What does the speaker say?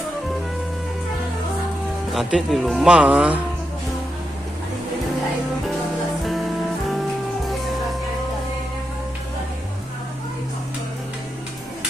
Nanti di rumah.